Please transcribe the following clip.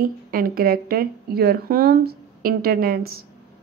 And character, your home's internals.